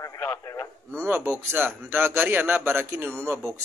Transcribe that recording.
Nunua boxer. Nitaangalia namba lakini nunua boxer.